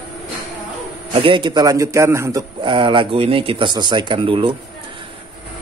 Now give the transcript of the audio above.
Oke, kita lanjutkan untuk lagu ini, kita selesaikan dulu.